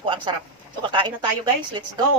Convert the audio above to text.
Ang sarap. So, kakain na tayo guys. Let's go!